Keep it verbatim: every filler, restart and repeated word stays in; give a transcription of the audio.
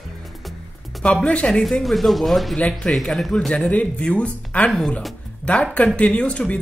Publish anything with the word electric and it will generate views and moolah. That continues to be